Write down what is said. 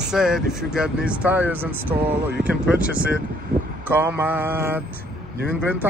Said, if you got these tires installed, or you can purchase it, come at New England.